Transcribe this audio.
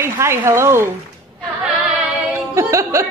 Hi, hello. Hi! Good.